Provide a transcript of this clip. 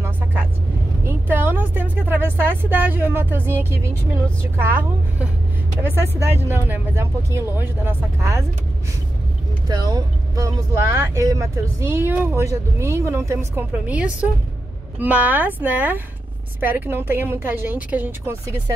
Nossa casa. Então nós temos que atravessar a cidade, eu e o Mateuzinho aqui, 20 minutos de carro. Atravessar a cidade não, né? Mas é um pouquinho longe da nossa casa. Então vamos lá, eu e Mateuzinho. Hoje é domingo, não temos compromisso. Mas, né, espero que não tenha muita gente, que a gente consiga se